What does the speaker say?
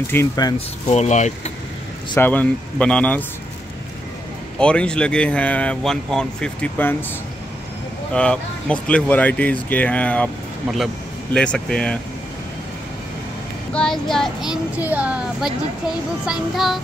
19 pence for like 7 bananas. Orange लगे हैं 1 pound 50 pence. मुख्तलिफ वैरायटीज़ के हैं, आप मतलब ले सकते हैं। Guys, we are into a vegetable center.